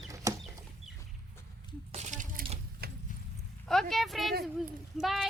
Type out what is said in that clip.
Okay friends, bye.